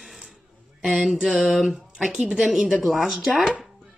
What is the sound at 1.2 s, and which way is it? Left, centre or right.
Speech, centre.